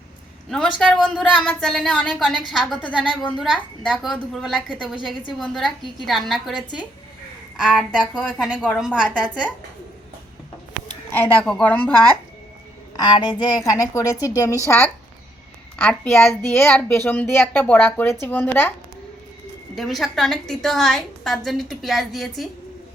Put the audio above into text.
নমস্কার বন্ধুরা, আমার চ্যানেলে অনেক অনেক স্বাগত জানাই বন্ধুরা। দেখো দুপুরবেলা খেতে বসে গেছি বন্ধুরা, কি কি রান্না করেছি। আর দেখো এখানে গরম ভাত আছে, এই দেখো গরম ভাত। আর এই যে এখানে করেছি ডেমি শাক আর পেঁয়াজ দিয়ে আর বেসন দিয়ে একটা বড়া করেছি বন্ধুরা। ডেমি শাকটা অনেক তিতো হয়, তার জন্য একটু পেঁয়াজ দিয়েছি।